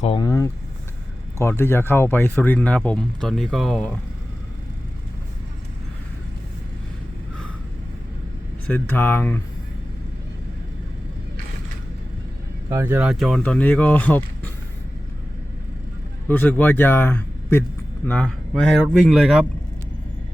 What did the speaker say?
ของ ก่อนที่จะเข้าไปสุรินทร์นะครับผม ตอนนี้ก็ เส้นทางการจราจรตอนนี้ก็ รู้สึกว่าจะปิดนะ ไม่ให้รถวิ่งเลยครับ